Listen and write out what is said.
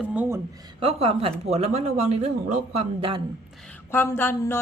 Moon ก็ความผันผวนระมัดระวังในเรื่องของโรคความดัน ความดันน้อย